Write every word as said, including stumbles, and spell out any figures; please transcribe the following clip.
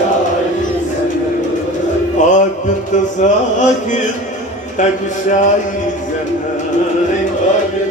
Abid Zahid تمہِ جایہِ زینَے۔